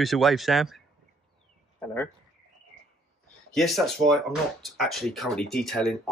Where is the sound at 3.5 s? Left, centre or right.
Centre.